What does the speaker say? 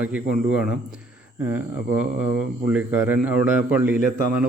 കൊണ്ടുപോകണം. അപ്പോൾ പുള്ളിക്കാരൻ അവിടെ പള്ളിയിലെത്താമെന്നാണ്.